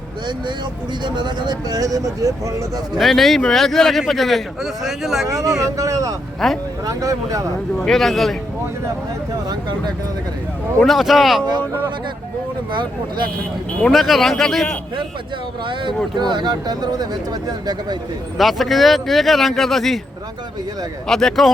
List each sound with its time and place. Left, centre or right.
1.0 s speech: right
3.0 s a man's voice: centre
5.3 s speech: right
6.4 s a man's voice: centre
6.8 s speech: right
7.8 s a man's voice: centre
9.5 s speech: right
10.8 s a man's voice: centre
12.7 s speech: right
13.8 s a man's voice: centre
15.6 s speech: right
16.1 s speech: right
18.3 s a man's voice: centre
21.1 s a man's voice: centre